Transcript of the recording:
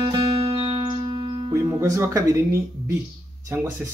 Uyu mugozi wa kabiri ni B cyangwa se.